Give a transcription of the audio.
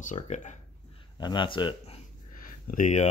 Circuit, and that's it. The